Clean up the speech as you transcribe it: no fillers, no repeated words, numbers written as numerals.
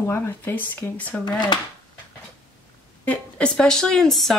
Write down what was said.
Why my face is getting so red. Especially in summer.